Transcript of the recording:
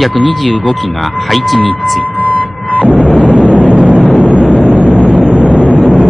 325機が配置についた。